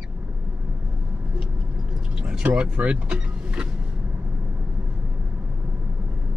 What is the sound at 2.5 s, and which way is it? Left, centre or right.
Speech, right.